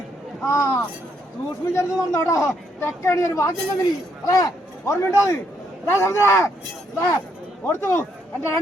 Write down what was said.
ആ സൂക്ഷ്മം ചെറുത് വന്നോട്ടോ. തെക്കണി ഒരു വാക്യം തന്നിരി അല്ലേ? ഓർമ്മയുണ്ടോ അത്? അല്ലേ സമുദ്രേ? അല്ലേ? കൊടുത്തു എന്റെ.